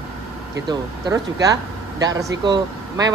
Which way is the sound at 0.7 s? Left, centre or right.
Centre.